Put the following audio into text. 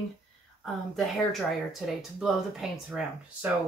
The hair dryer today to blow the paints around. So